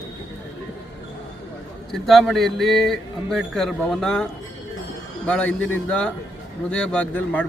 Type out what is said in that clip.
ಚಿಂತಾಮಣಿಯಲ್ಲಿ ಅಂಬೇಡ್ಕರ್ ಭವನ ಭಾಳ ಹಿಂದಿನಿಂದ ಹೃದಯ ಭಾಗದಲ್ಲಿ.